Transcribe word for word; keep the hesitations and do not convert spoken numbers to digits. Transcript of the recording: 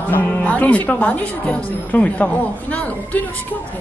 많이 음, 좀 이따가. 쉬, 많이 쉬게 하세요. 좀 이따가. 어, 그냥 엎드려 쉬셔도 돼.